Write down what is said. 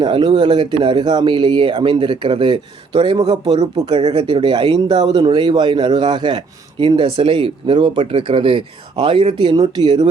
அலுவலகத்தின் அருகாமையிலேயே அமைந்திருக்கிறது. துறைமுக பொறுப்பு கழகத்தினுடைய 5வது நுழைவாயின் அருகாக இந்த சிலை நிறுவப்பட்டிருக்கிறது. 1870.